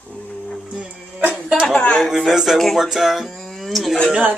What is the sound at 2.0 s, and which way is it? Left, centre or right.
Speech, centre.